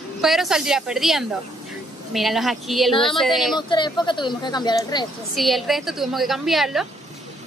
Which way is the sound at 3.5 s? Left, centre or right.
Centre.